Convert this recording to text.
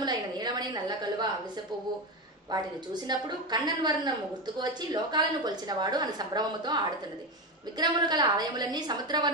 నీలమణి, నల్ల కలువ, అవిసె పువ్వు వాటిని చూసినప్పుడు కన్నన్ వర్ణము గుర్తుకు వచ్చి లోకాలను కొలిచినవాడు అని సంభ్రమముతో ఆడుతున్నది. విగ్రహములు గల ఆలయములన్నీ సముద్ర.